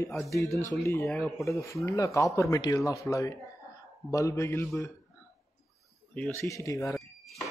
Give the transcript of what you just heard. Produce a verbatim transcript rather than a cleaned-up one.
அது இதுன்னு சொல்லி ஏகப்பட்டது. ஃபுல்லாக காப்பர் மெட்டீரியல் தான் ஃபுல்லாகவே. பல்பு கில்பு, ஐயோ சிசிடிவி வேறு.